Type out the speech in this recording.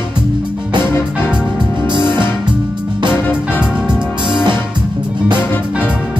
(no speech)